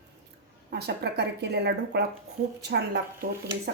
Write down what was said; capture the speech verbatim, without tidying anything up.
अशा प्रकारे केलेला ढोकळा खूप छान लागतो. तुम्ही.